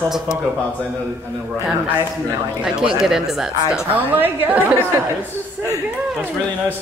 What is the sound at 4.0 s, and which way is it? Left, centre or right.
Speech, right.